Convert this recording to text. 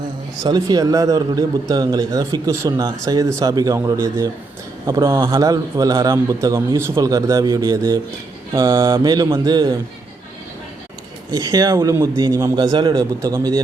சலஃபி அல்லாதவர்களுடைய புத்தகங்களை, அதாவது ஃபிக்கு சுன்னா சையது சாபிக் அவங்களுடையது, அப்புறம் ஹலால் வல் ஹராம் புத்தகம் யூசுஃப் அல் கர்தாவியுடையது, மேலும் வந்து இஹ்யா உலுமுத்தீன் இமாம் கசாலியுடைய புத்தகம், இது.